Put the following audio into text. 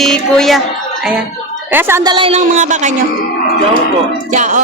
Kuya. Ayan. Kaya saan dala ng mga baka nyo? Diyan po. Diyan.